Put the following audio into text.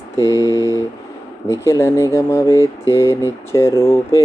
Nikhila నిగమవేద్యే నిత్యరూపే.